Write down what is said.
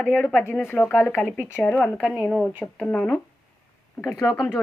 17, 18 శ్లోకాలు కలిపిచ్చారు, అందుకని నేను చెప్తున్నాను. ఇక్కడ శ్లోకం చూడండి.